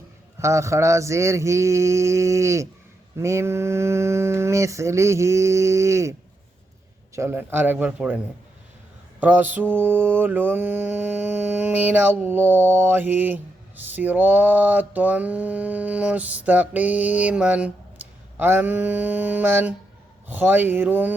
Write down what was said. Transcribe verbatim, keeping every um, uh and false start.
হা খাড়া জের হি, মিম মিসলিহি। চলেন আর একবার পড়ে নিই। রসুলুম মিনাল্লাহি সিরাতাম মুস্তাকিমান আম্মান খায়রুম।